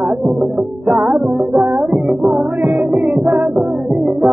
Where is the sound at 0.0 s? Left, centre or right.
Right.